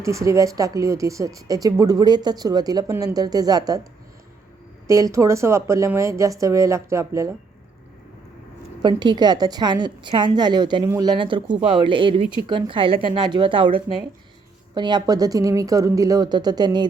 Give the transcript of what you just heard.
तिसरी बॅच टाकली होती. याचे बुडबुडे येतात सुरुवातीला, पण नंतर ते जातात. तेल थोडंसं वापरल्यामुळे जास्त वेळ लागतो आपल्याला, पण ठीक आहे. आता छान छान झाले होते आणि मुलांना तर खूप आवडले. एरवी चिकन खायला त्यांना अजिबात आवडत नाही, पण या पद्धतीने मी करून दिलं होतं तर त्यांनी.